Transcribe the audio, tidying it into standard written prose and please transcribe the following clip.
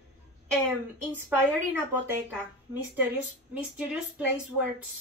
Inspired in Apoteca, mysterious place where